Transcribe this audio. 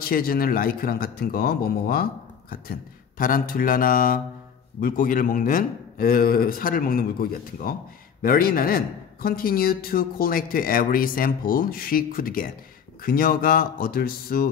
As는 like랑 같은 거, 뭐뭐와 같은. 타란툴라나 물고기를 먹는, 살을 먹는 물고기 같은 거. 메리나는 continue to collect every sample she could get. 그녀가 얻을 수